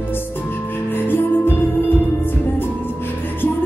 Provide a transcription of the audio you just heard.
Слышишь, я люблю тебя, видишь, я.